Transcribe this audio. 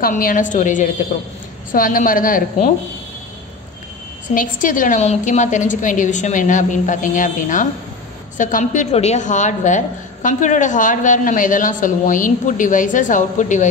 கம்மியான ஸ்டோரேஜ் எடுத்துக்கிறோம். ஸோ அந்த மாதிரி தான் இருக்கும். ஸோ நெக்ஸ்ட் இதில் நம்ம முக்கியமாக தெரிஞ்சுக்க வேண்டிய விஷயம் என்ன அப்படின்னு பார்த்தீங்க அப்படின்னா, ஸோ கம்ப்யூட்டருடைய ஹார்ட்வேர். கம்ப்யூட்டரோட ஹார்ட்வேர் நம்ம எதெல்லாம் சொல்லுவோம்? Input devices, output devices.